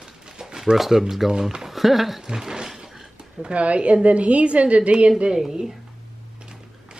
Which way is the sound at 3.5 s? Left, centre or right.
Right.